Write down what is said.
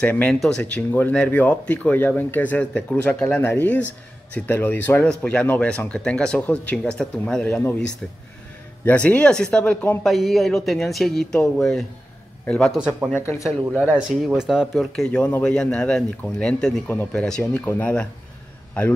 Cemento se chingó el nervio óptico y ya ven que se te cruza acá la nariz. Si te lo disuelves, pues ya no ves. Aunque tengas ojos, chingaste a tu madre, ya no viste. Y así estaba el compa ahí, ahí lo tenían cieguito, güey. El vato se ponía acá el celular así, güey, estaba peor que yo, no veía nada, ni con lentes, ni con operación, ni con nada. Al